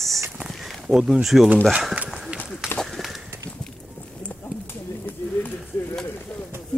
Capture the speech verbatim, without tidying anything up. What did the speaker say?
Oduncu yolunda.